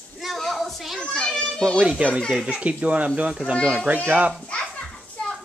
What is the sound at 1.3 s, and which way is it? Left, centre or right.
Children playing, centre.